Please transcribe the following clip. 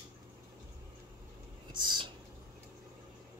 It's